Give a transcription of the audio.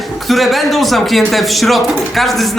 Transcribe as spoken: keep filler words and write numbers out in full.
Które będą zamknięte w środku. Każdy z